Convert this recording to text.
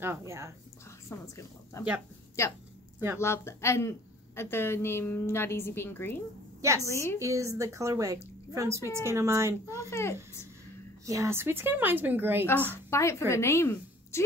Oh, yeah. Oh, someone's gonna love them. Yep. Yep. Yeah. Love that. And the name Not Easy Being Green? Yes, is the colorway from Sweet Skein of Mine. Love it. Yeah, Sweet Skein of Mine's been great. Oh, buy it for the name.